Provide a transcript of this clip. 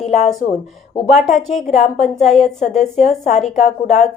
दिला असून उबाठाचे ग्रामपंचायत सदस्य सारिका कुडाळ.